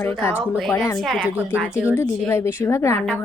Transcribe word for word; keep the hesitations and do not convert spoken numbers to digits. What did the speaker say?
কাজগুলো করে। আমি পুজো দিতে দিতে কিন্তু দিদিভাই বেশিরভাগ রান্না।